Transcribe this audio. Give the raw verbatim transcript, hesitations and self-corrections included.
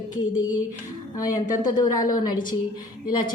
ఎక్కి దిగి ఎంతెంత దూరాలో నడిచి ఇలా.